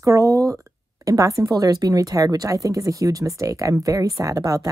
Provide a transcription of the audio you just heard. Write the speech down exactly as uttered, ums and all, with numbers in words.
Scroll embossing folder is being retired, which I think is a huge mistake. I'm very sad about that.